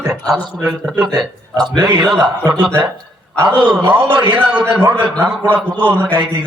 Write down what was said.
ಆದಷ್ಟು ಬೇಗ ತಟ್ಟುತ್ತೆ, ಅಷ್ಟು ಬೇಗ ಇರಲ್ಲ, ತಟ್ಟುತ್ತೆ. ಅದು ನವೆಂಬರ್ ಏನಾಗುತ್ತೆ ನೋಡ್ಬೇಕು. ನಾನು ಕೂಡ ಕುತೂಹಲದಿಂದ ಕಾಯ್ತಿದ್ದೀನಿ.